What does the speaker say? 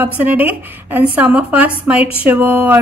In a day, and some of us might shiver or